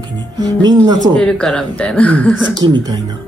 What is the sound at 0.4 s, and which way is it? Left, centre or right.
Speech, centre.